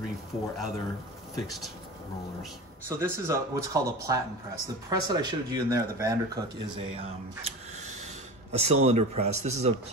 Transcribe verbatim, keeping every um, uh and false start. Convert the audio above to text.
Three, four other fixed rollers. So this is a what's called a platen press. The press that I showed you in there, the Vandercook, is a, um, a cylinder press. This is a